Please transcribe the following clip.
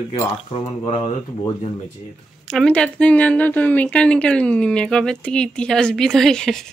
কেউ আক্রমণ করা হতো তো বহুজন বেঁচে যেত। আমি তো এতদিন জানতাম তুমি মেকানিক্যাল ইঞ্জিনিয়ার, কবে থেকে ইতিহাসবিদ হয়ে গেছো?